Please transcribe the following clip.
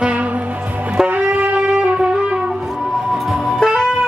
(no speech)